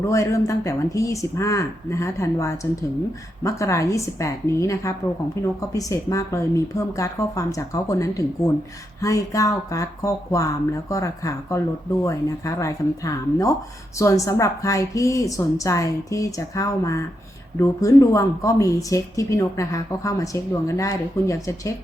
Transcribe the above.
ด้วยเริ่มตั้งแต่วันที่ 25 นะคะธันวาจนถึงมกรา28 นี้นะคะ โปรของพี่นกก็พิเศษมากเลย มีเพิ่มการ์ดข้อความจากเขาคนนั้นถึงคุณ ให้ 9 การ์ดข้อความแล้วก็ราคาก็ลดด้วยนะคะ รายคำถามเนาะส่วนสำหรับใครที่สนใจที่จะเข้ามาดูพื้นดวงก็มีเช็คที่พี่นกนะคะ ก็เข้ามาเช็คดวงกันได้ หรือคุณอยากจะเช็ค